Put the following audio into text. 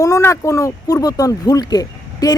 কোনো না কোনো পূর্বতন ভুলকে টেনে।